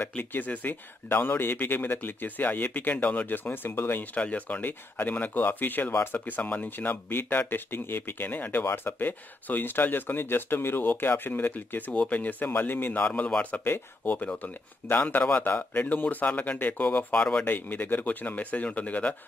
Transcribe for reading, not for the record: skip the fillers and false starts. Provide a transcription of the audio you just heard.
Click చేసేసి download APK మీద click చేసి ఆ ఏపీకేని డౌన్లోడ్ చేసుకుని సింపుల్గా ఇన్స్టాల్ చేసుకోండి. అది మనకు అఫీషియల్ వాట్సాప్కి సంబంధించిన బీటా టెస్టింగ్ ఏపీకేనే, అంటే వాట్సాపే. సో ఇన్స్టాల్ చేసుకుని జస్ట్ మీరు ఓకే ఆప్షన్ మీద క్లిక్ చేసి ఓపెన్ చేస్తే మళ్ళీ మీ నార్మల్ వాట్సాపే ఓపెన్ అవుతుంది. దాని తర్వాత 2-3 సార్ల కంటే ఎక్కువగా ఫార్వర్డ్ అయ్యి మీ దగ్గరకు వచ్చిన మెసేజ్ ఉంటుంది కదా,